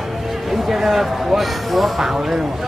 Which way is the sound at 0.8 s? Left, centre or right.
Centre.